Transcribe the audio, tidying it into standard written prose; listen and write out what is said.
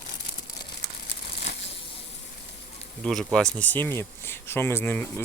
Дуже класні сім'ї. Що ми з ним?